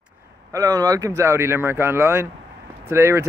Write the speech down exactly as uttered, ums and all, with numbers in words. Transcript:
Hello and welcome to Audi Limerick Online. Today we're